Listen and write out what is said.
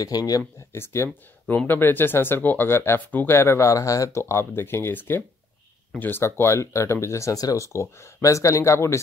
देखेंगे इसके room temperature sensor को। अगर F2 का एरर आ रहा है तो आप देखेंगे इसके जो इसका coil temperature sensor है उसको। मैं इसका लिंक आपको।